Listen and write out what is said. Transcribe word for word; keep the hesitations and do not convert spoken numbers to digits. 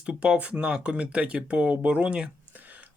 Виступав на комітеті по обороні.